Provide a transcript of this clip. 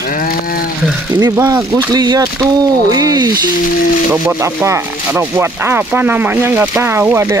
Ini bagus, lihat tuh. Ih, robot apa? Robot apa namanya nggak tahu, adek.